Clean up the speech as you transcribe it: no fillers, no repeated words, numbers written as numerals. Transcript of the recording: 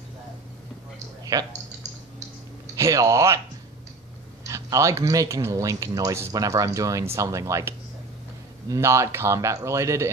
I like making Link noises whenever I'm doing something like not combat related.